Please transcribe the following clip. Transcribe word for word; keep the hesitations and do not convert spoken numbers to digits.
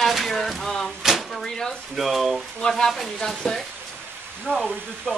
Have your um, burritos? No. What happened? You got sick? No, we just felt.